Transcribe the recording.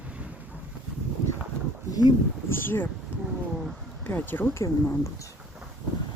Їм вже по 5 років, мабуть.